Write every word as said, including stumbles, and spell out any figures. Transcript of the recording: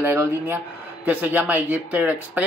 La aerolínea que se llama EgyptAir Express.